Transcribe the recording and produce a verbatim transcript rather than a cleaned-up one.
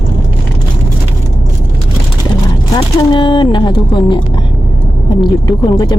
ตลาดวัดพะเงินนะคะ ทุกคนเนี่ย วันหยุดทุกคนก็จะ